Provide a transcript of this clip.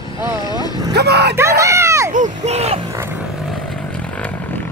Oo. Come on! Come on!